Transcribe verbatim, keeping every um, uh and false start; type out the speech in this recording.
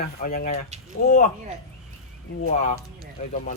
เอายังไงอะโอ้ นี่แหละ ว้าไอ้ตัวมัน